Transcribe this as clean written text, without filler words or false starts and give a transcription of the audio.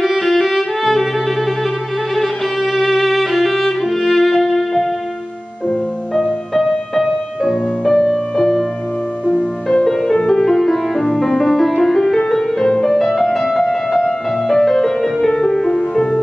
(no speech)